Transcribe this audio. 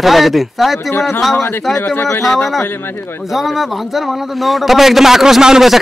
जति। सायद त्यो मलाई थाहा भएन। जङ्गलमा भन्छन् भन्न त 9वटा। तपाईँ एकदम आक्रोशमा आउनुभएछ।